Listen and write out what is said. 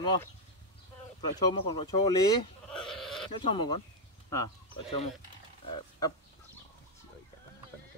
មកក្រឈមមកកូនក្រឈលីយកឈមមកកូនអាក្រឈមមកអឹប។